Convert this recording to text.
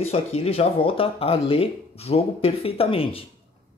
Isso aqui ele já volta a ler jogo perfeitamente.